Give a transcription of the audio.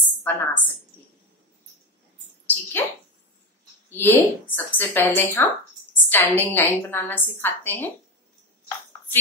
बना सकती है। ठीक है, ये सबसे पहले हम स्टैंडिंग लाइन बनाना सिखाते हैं।